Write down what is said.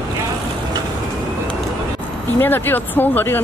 里面的这个葱和这个。